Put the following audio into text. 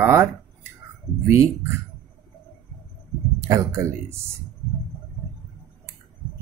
Are weak alkalis.